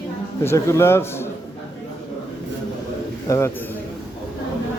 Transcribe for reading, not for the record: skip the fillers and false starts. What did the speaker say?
Teşekkürler. Evet.